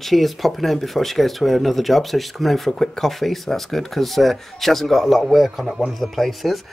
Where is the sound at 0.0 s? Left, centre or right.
Centre.